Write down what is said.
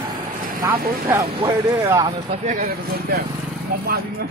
நான் சொல்லிட்டேன் போயிடு, அந்த சத்யா கிட்ட சொல்லிட்டேன், அம்மா அதிகமாக.